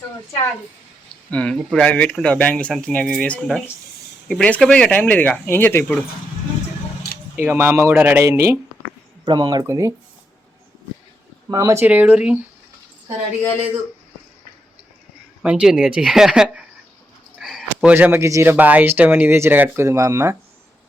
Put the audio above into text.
చాలు. ఇప్పుడు అవి పెట్టుకుంటావా? బ్యాంగిల్ సంథింగ్ అవి వేసుకుంటా. ఇప్పుడు వేసుకోపోయి ఇక టైం లేదుగా, ఏం చేస్తావు ఇప్పుడు? ఇక మా అమ్మ కూడా రెడీ అయింది, ఇప్పుడు మంగడుకుంది. మా అమ్మ చీర ఏడురి? రెడీగా లేదు. మంచిగా ఉంది కదా చీర. పోషమ్మకి చీర బాగా ఇష్టం అని ఇదే చీర కట్టుకుంది మా అమ్మ.